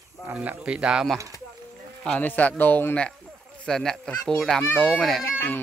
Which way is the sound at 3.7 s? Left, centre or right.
Centre.